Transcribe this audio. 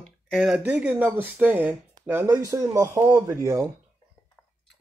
And I did get another stand. Now, I know you said in my haul video.